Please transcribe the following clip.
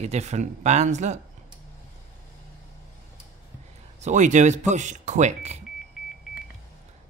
Your different bands, look. So all you do is push quick.